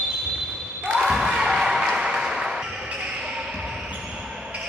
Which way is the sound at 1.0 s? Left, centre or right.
Centre.